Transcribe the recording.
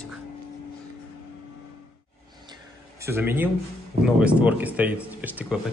Все заменил. В новой створке стоит теперь стеклопакет.